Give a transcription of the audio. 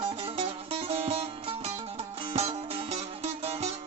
(no speech)